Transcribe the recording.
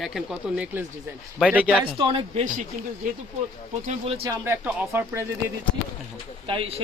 দেখেন কত necklace design. ভাই, এটা কি প্রাইস তো অনেক বেশি, কিন্তু যেহেতু প্রথমে বলেছি আমরা একটা অফার প্রাইসে দিয়ে দিচ্ছি, তাই।